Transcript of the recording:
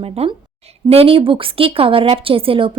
అనమాట. నేను ఈ బుక్స్కి కవర్ ర్యాప్ చేసే లోపల.